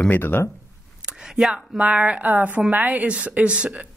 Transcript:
Bemiddelen? Ja, maar voor mij is.